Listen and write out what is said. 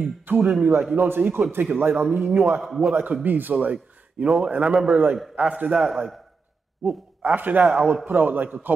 Tutored me, like, you know what I'm saying? He couldn't take it light on me. He knew what I could be. So like, you know, and I remember like after that, like, well, after that, I would put out like a couple.